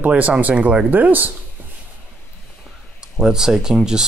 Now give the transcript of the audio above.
Play something like this. Let's say king g6.